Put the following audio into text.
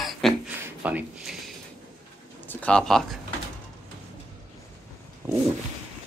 Funny. It's a car park. Ooh.